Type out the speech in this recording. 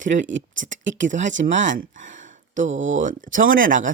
입기도 하지만 또 정원에 나가.